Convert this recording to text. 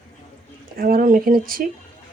আবারও মেখে নিচ্ছি।